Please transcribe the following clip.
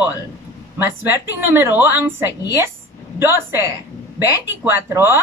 Maswerteng numero ang 6, 12, 24,